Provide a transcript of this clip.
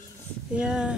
Yeah.